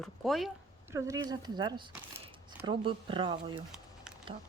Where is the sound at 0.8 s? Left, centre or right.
Centre.